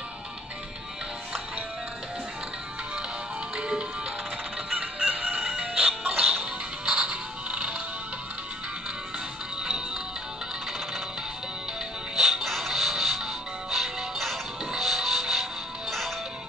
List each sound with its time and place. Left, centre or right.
3.5 s music: centre; by 5.4 s right
5.6 s music: right
6.0 s music: right
6.4 s music: right
9.6 s music: centre
12.2 s music: centre